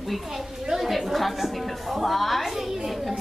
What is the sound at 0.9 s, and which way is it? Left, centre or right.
A woman's voice, centre.